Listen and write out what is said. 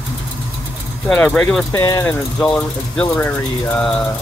Got a regular fan and an auxiliary